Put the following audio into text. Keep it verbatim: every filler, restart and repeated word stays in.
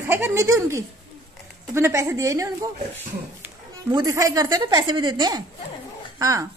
दिखाई करनी थी उनकी, तो तूने पैसे दिए नहीं उनको। मुंह दिखाई करते हैं तो पैसे भी देते हैं। हाँ।